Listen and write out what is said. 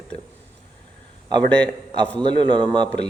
അവിടെ അഫ്ളലുൽ ഉലമ.